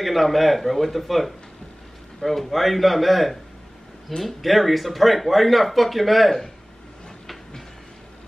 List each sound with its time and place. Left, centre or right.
0.0 s speech: centre